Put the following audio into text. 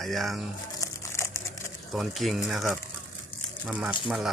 ยาง ตอนกิ่งนะครับ มามัดมา